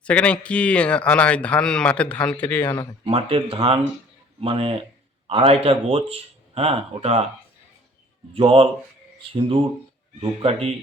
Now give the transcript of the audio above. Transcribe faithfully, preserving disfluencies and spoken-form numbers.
সেখানে কি আনা হয়? ধান, মাঠের ধান কেটে আনা হয়? মাঠের ধান মানে আড়াইটা গোছ, হ্যাঁ, ওটা জল, সিঁদুর, ধূপকাঠি।